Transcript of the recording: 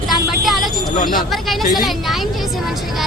దాన్ని బట్టి ఆలోచించుకోండి. ఎవరికైనా సరే న్యాయం చేసే మనిషి.